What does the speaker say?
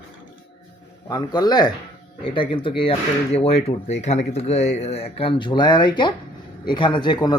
On করলে এটা কিন্তু কি আপনার এই যে ওয়েট উঠবে, এখানে কিন্তু এখান ঝোলায় রাইখা এখানে যে কোনো।